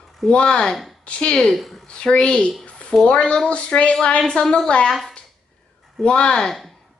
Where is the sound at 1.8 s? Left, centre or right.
Centre.